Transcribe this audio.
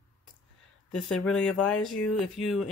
This I really advise you, if you